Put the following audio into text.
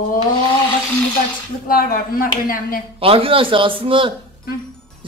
Oo, bakın burada açıklıklar var. Bunlar önemli. Arkadaşlar aslında.